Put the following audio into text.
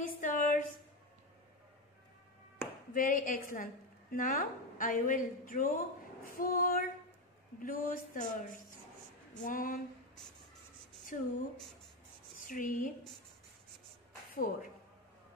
Stars? Very excellent. Now I will draw 4 blue stars. 1, 2, 3, 4.